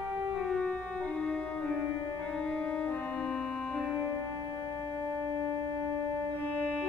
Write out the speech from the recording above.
(no speech)